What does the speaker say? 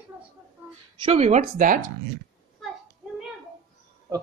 Show me, what's that?